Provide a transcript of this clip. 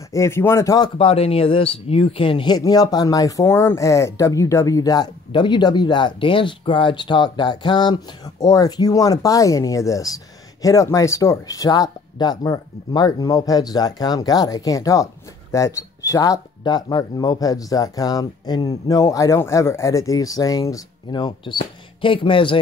If you want to talk about any of this, you can hit me up on my forum at www.dansgaragetalk.com, or if you want to buy any of this, hit up my store, shop.martinmopeds.com. God, I can't talk. That's shop.martinmopeds.com. And no, I don't ever edit these things. You know, just take them as